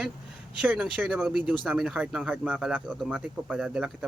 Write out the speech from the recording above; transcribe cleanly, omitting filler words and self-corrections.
Share ng share ng mga videos namin, heart ng heart mga kalaki, automatic po padadala kita.